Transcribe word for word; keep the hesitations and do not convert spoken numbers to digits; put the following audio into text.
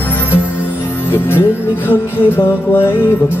ก็เหมือนมีคนเคยบอกไว้ว่า